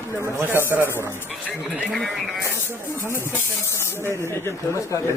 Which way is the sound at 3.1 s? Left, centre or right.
Left.